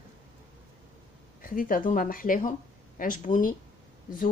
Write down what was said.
خذيت هذوما محلاهم عجبوني.